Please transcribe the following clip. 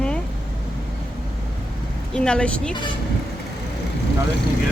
I naleśnik? Naleśnik.